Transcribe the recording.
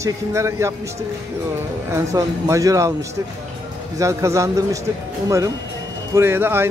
Çekimler yapmıştık. En son majör almıştık. Güzel kazandırmıştık. Umarım buraya da aynı.